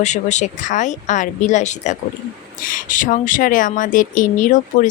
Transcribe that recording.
বসে বসে খাই আর বিলাসিতা করি। সংসারে আমাদের এই নীরব।